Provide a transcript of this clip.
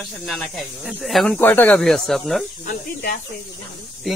নানা খাইব। এখন কয়টা গাভী আছে আপনার? তিনটা আছে।